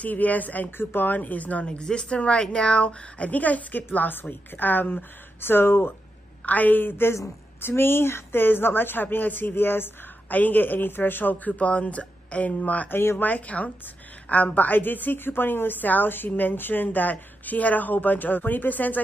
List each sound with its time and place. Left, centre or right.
0.0 s speech: left
6.4 s a woman's voice: left